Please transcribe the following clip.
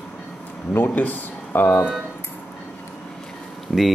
Notice the